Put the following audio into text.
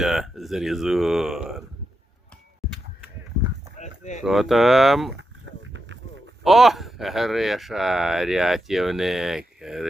Зрізун. Що там? О, Гриша, рятівник.